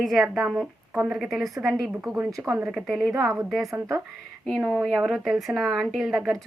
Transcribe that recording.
తెలియజేద్దాము. కొందరికి తెలుస్తుందండి ఈ బుక్ గురించి, కొందరికి తెలియదు. ఆ ఉద్దేశంతో నేను ఎవరో తెలిసిన ఆంటీల దగ్గర.